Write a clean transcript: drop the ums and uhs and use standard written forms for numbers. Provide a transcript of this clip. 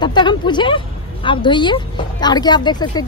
तब तक हम पूछे आप धोइए। आर के आप देख सकते हैं।